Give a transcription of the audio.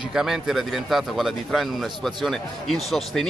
Logicamente era diventata quella di Trani una situazione insostenibile.